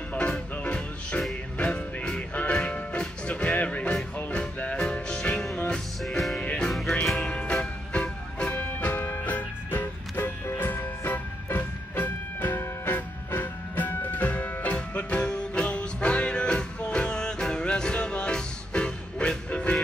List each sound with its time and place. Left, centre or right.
0.3 s music: centre
5.7 s music: centre
6.4 s music: left
6.7 s music: centre
7.2 s music: centre
8.5 s music: left